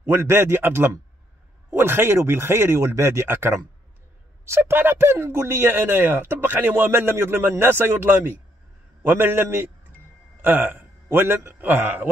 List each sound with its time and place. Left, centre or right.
0.1 s a man's voice: right